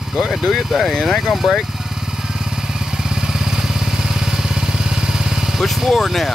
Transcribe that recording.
Go ahead, do your thing. It ain't gonna break. Push forward now.